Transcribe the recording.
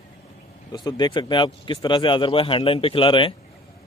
दोस्तों देख सकते हैं आप किस तरह से आजर भाई हैंडलाइन पे खिला रहे हैं।